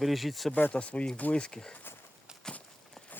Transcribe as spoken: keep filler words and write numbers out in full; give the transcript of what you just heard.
Бережіть себе та своїх близьких.